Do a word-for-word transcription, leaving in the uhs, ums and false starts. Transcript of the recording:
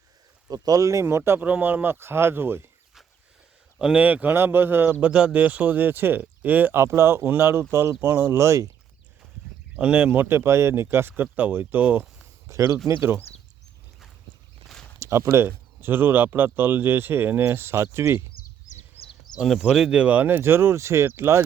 તો તલની મોટા પ્રમાણમાં ખાધ હોય અને ઘણા બધા દેશો જે છે એ આપણા ઉનાળુ તલ પણ લઈ અને મોટે પાયે નિકાસ કરતા હોય. તો ખેડૂત મિત્રો, આપણે જરૂર આપણા તલ જે છે એને સાચવી અને ભરી દેવા અને જરૂર છે એટલા જ.